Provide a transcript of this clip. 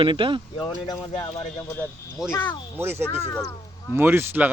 এটা এখন এটার মধ্যে আবার এই যেমন মরিচের দিছি গল্প। মরিচ লাগা।